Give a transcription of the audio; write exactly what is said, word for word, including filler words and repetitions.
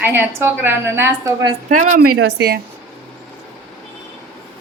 અહીંયા છોકરાનો નાસ્તો બસ થવા માંડ્યો છે.